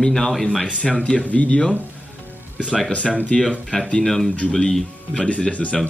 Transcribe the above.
Me now in my 70th video. It's like a 70th Platinum Jubilee, but this is just the 70th.